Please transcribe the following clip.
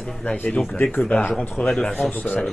Et donc dès que je rentrerai de France,